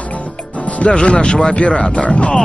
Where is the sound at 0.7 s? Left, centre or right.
Left.